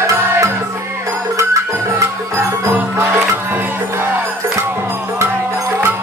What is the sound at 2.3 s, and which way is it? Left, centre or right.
Music, right.